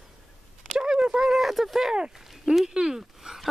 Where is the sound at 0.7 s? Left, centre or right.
Right.